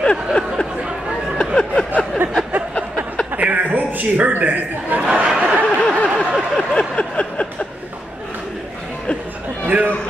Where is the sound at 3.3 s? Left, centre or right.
Right.